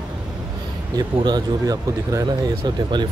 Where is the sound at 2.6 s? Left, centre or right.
Right.